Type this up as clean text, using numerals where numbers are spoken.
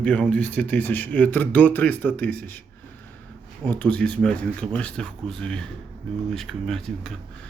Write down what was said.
Пробігом 200 тисяч, до 300 тисяч. От тут є вмятинка, бачите, в кузові. Невеличка вмятинка.